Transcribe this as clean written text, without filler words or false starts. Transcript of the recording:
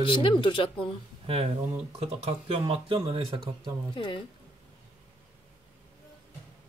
İçinde mi duracak bunun? He, onu katlıyorum matlıyorum da neyse katlama artık. He.